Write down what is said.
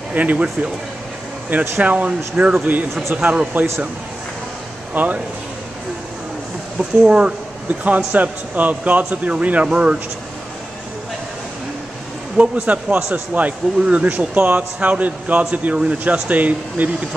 Andy Whitfield, and a challenge narratively in terms of how to replace him. Before the concept of Gods of the Arena emerged, what was that process like? What were your initial thoughts? How did Gods of the Arena gestate? Maybe you can talk.